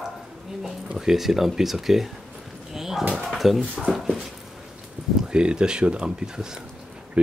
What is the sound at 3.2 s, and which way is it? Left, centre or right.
Speech, centre.